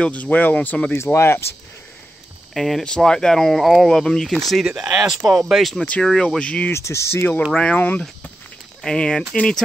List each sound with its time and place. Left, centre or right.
0.0 s speech: left
0.9 s speech: left
2.5 s speech: centre
4.6 s speech: centre
5.8 s speech: left
6.7 s speech: left
7.5 s speech: left
8.8 s speech: centre